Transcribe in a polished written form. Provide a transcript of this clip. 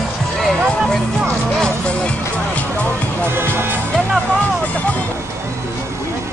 Della foto!